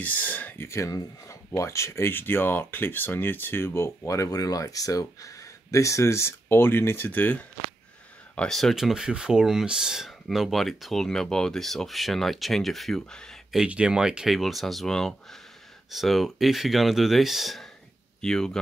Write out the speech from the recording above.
You can watch HDR clips on YouTube or whatever you like. So this is all you need to do. I searched on a few forums, nobody told me about this option. I changed a few HDMI cables as well. So if you're gonna do this, you're